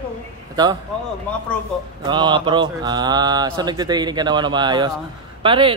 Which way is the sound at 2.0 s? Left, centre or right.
Centre.